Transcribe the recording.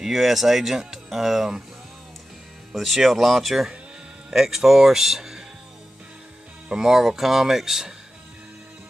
U.S. Agent with a shield launcher. X-Force from Marvel Comics.